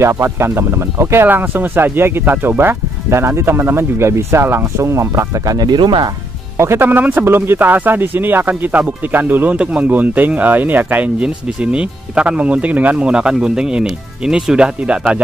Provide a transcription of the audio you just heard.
Dapatkan teman-teman. Oke, langsung saja kita coba dan nanti teman-teman juga bisa langsung mempraktekannya di rumah. Oke teman-teman, sebelum kita asah di sini akan kita buktikan dulu untuk menggunting ini ya, kain jeans di sini. Kita akan menggunting dengan menggunakan gunting ini. Ini sudah tidak tajam.